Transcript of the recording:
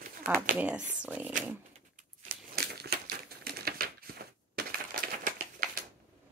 Obviously.